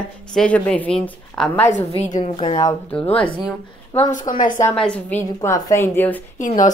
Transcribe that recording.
Sejam bem-vindos a mais um vídeo no canal do Luanzinho. Vamos começar mais um vídeo com a fé em Deus e nosso.